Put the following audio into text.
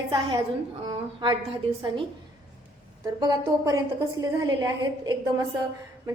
आहे अजून 8-10 दिवसांनी. तर बघा तोपर्यंत कसले झालेले आहेत एकदम असं.